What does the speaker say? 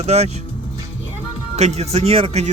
Передач, кондиціонер.